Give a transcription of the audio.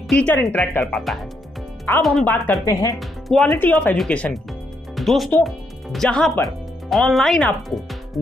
Teacher interact कर पाता है। अब हम बात करते हैं quality of education की। दोस्तों, जहां पर ऑनलाइन आपको